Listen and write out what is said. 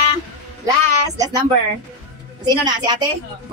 Last number. Sino na? Si ate?